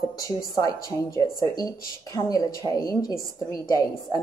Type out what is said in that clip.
For 2 site changes. So each cannula change is 3 days.